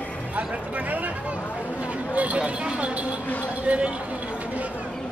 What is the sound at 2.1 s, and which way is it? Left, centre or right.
Speech, right.